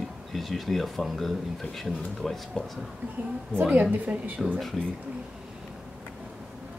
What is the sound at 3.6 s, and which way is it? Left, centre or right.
Speech, right.